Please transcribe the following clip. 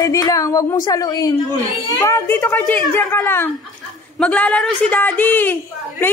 Ready lang, wag mong saluin. Wag, dito ka, diyan ka lang. Maglalaro si Daddy. Play.